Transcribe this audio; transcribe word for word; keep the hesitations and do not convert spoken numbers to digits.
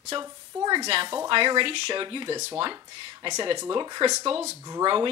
So for example, I already showed you this one. I said it's little crystals growing.